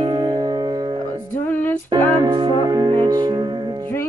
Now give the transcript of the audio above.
I was doing just fine before I met you.